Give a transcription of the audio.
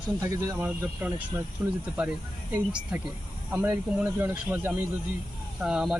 থাকে যে আমার জবটা অনেক সময় চলে যেতে পারে, এই রিস্ক থাকে। আমরা এরকম মনে করি অনেক সময় যে আমি যদি আমার